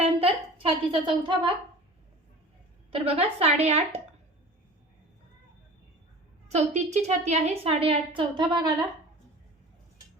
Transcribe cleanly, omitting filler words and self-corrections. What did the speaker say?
नंतर छातीचा चौथा भाग, तर बघा 8.5, 34ची छाती आहे, 8.5 चौथा भाग आला.